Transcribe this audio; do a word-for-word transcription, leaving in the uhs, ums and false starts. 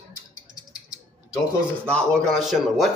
Door close does not work on a Schindler. What?